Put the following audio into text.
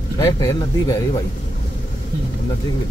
Direct है, नदी बह रही भाई, नदी के।